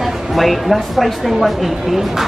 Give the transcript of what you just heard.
May last price na yung 180.